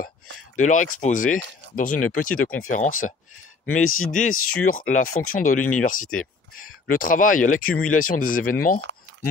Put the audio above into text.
De leur exposer, dans une petite conférence, mes idées sur la fonction de l'université. Le travail, l'accumulation des événements.